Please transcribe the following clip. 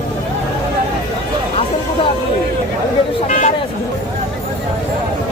আছেন কোথায় আপনি? আমি গেটের সামনে দাঁড়িয়ে আছি।